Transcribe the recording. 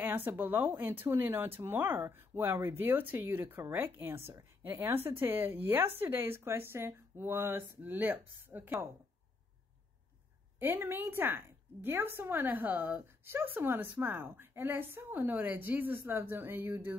Answer below and tune in on tomorrow where I reveal to you the correct answer. And the answer to yesterday's question was lips. Okay. In the meantime, give someone a hug, show someone a smile, and let someone know that Jesus loves them and you do.